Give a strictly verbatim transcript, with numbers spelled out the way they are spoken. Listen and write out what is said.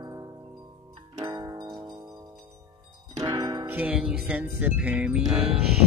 Can you sense the permeation?